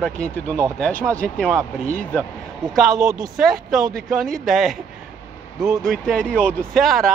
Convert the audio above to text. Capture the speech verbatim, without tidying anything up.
Quente do Nordeste, mas a gente tem uma brisa, o calor do sertão de Canindé, do, do interior do Ceará.